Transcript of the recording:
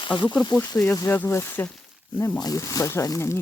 А з Укрпоштою я зв'язуватися не маю бажання. Ні.